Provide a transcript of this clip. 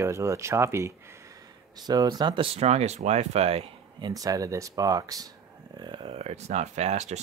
Is a little choppy, so it's not the strongest Wi-Fi inside of this box. Or it's not fast or